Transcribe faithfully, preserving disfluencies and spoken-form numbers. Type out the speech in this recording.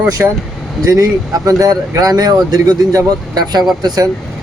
হোসেন, যিনি আপনাদের গ্রামে দীর্ঘদিন যাবৎ ব্যবসা করতেছেন।